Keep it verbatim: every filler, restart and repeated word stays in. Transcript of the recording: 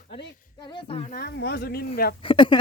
อันนี้การเทศสาน้ำหมอสุนินแบบ